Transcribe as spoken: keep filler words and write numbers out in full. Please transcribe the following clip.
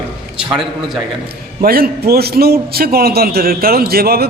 ছাড়ের কোনো জায়গা নেই। ভাইজান, প্রশ্ন উঠছে গণতন্ত্রের, কারণ যেভাবে।